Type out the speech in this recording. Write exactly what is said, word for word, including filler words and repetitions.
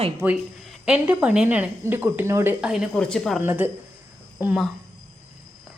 പോയി. എന്റെ പണി തന്നെയാണ് എന്റെ കുട്ടിനോട് അതിനെക്കുറിച്ച് പറഞ്ഞത് ഉമ്മ.